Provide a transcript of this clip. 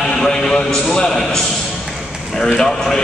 Greenwood's Lennox. Mary Daughtry.